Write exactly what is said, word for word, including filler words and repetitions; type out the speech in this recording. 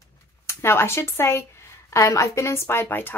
Now I should say um, I've been inspired by